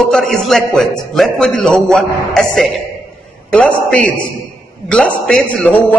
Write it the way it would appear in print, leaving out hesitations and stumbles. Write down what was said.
Water is liquid، liquid اللي هو السائل. Glass beads، glass beads اللي هو.